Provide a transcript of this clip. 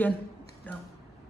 Đâu?